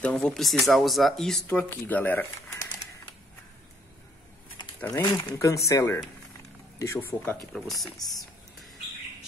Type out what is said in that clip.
Então, eu vou precisar usar isto aqui, galera. Tá vendo? Um canceller. Deixa eu focar aqui pra vocês.